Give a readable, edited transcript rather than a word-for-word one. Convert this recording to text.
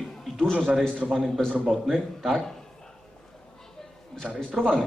I dużo zarejestrowanych bezrobotnych, tak? Zarejestrowanych.